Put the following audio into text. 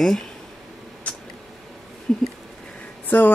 So